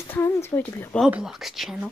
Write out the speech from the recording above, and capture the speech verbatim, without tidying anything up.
Time it's going to be a Roblox channel.